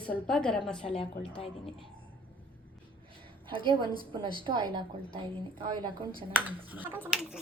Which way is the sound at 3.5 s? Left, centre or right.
Right.